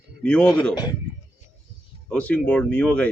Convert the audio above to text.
ನಿಯೋಗದವರು, housing board ನಿಯೋಗ.